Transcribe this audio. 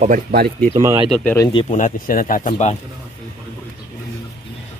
Pabalik-balik dito mga idol, pero hindi po natin siya natatsambahan. Salamat kay Pare Boy, patuloy na nakikinig sa